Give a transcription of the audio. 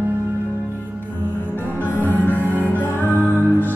Прийди до мене там.